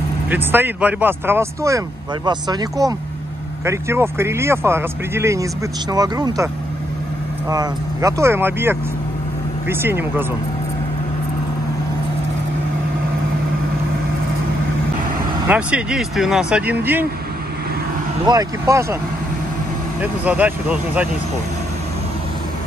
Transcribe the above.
Предстоит борьба с травостоем, борьба с сорняком, корректировка рельефа, распределение избыточного грунта. Готовим объект к весеннему газону. На все действия у нас один день, два экипажа. Эту задачу должны за день исполнить.